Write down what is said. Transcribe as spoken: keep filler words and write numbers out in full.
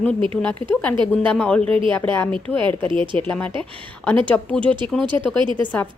જ મીઠું નાખ્યું હતું, કારણ કે ગુંદામાં ઓલરેડી આપણે આ મીઠું એડ કરીએ છીએ એટલા માટે. અને ચપ્પુ જો ચીકણું છે તો કઈ રીતે સાફ